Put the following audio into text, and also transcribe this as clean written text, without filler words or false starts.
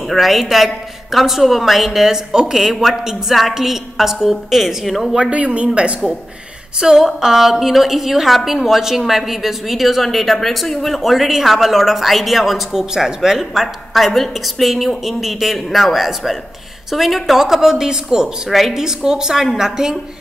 Right, that comes to our mind is, okay, what exactly a scope is, you know, what do you mean by scope? So, you know, if you have been watching my previous videos on Databricks, so you will already have a lot of idea on scopes as well, but I will explain you in detail now as well. So when you talk about these scopes, right, these scopes are nothing.